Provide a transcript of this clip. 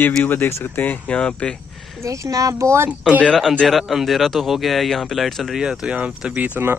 ये व्यू देख सकते हैं यहाँ पे देखना बहुत अंधेरा अंधेरा अंधेरा तो हो गया है, यहाँ पे लाइट चल रही है तो यहाँ तभी इतना।